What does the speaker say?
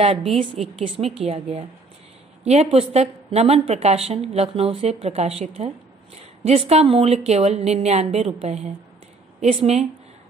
2020-21 में किया गया। यह पुस्तक नमन प्रकाशन लखनऊ से प्रकाशित है, जिसका मूल्य केवल 99 रुपये है। इसमें